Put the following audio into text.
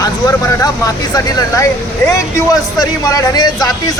आजवर मराठा मातीसाठी लढलाय, एक दिवस तरी मराठ्याने जाती.